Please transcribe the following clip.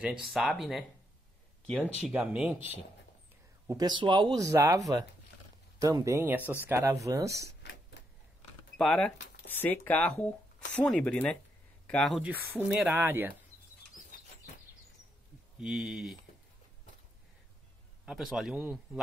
A gente sabe, né, que antigamente o pessoal usava também essas caravans para ser carro fúnebre, né? Carro de funerária. E ah, pessoal, ali um